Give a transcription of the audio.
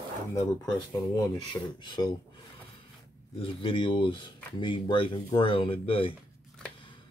I've never pressed on a woman's shirt, so this video is me breaking ground today.